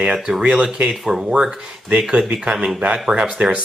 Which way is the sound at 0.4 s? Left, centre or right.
Right.